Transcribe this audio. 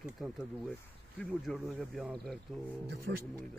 1982, primo giorno che abbiamo aperto la comunità.